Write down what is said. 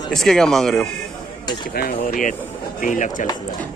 इसके क्या मांग रहे हो? इसकी फाइनल हो रही है 3,40,000।